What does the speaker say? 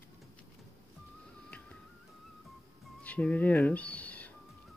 Çeviriyoruz.